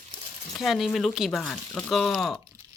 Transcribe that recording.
แค่นี้ไม่รู้กี่บาท แล้วก็